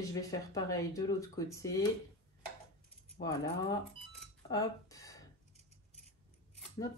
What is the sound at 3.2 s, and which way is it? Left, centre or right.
Speech, left.